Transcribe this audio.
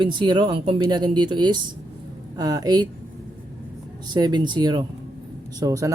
0. Ang combi natin dito is 8 7 0. So, sa